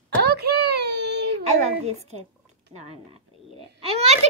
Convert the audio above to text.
Okay. I love this cake. No, I'm not going to eat it. I want the